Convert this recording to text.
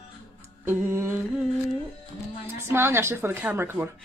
Smile and for the camera, come on.